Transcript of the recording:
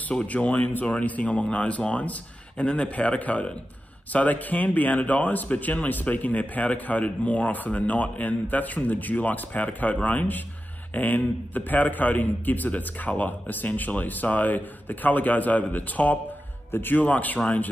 Or joins or anything along those lines, and then they're powder coated. So they can be anodized, but generally speaking, they're powder coated more often than not, and that's from the Dulux powder coat range. And the powder coating gives it its color, essentially. So the color goes over the top. The Dulux range